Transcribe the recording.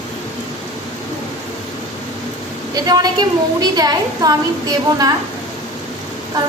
এটা অনেকে মৌরি দেয়, তো আমি দেব না, কারণ